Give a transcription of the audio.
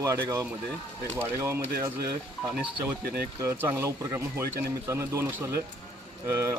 वाडेगावामध्ये आज अनिसच्या वतीने एक चांगला उपक्रम होळीच्या निमित्तानं 2 वर्ष झालं.